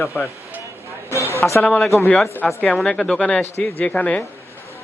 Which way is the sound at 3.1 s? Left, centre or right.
Left.